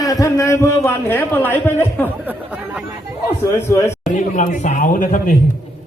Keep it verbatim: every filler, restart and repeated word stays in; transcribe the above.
ท่านนายอำเภอหวานแหปลาไหลไปแล้ว โอ้สวยสวยอันนี้กำลังสาวนะครับนี่